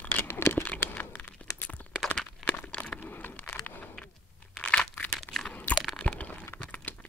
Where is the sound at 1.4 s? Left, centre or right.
Left.